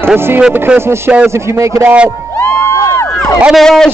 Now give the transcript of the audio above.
We'll see you at the Christmas shows if you make it out. Otherwise,